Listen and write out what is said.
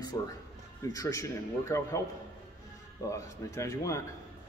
For nutrition and workout help, as many times you want.